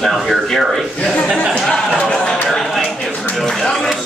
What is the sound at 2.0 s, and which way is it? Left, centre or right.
Speech, centre.